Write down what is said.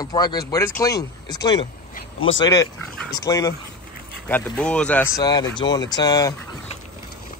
In progress, but it's clean. It's cleaner. I'm gonna say that. It's cleaner. Got the bulls outside enjoying the time.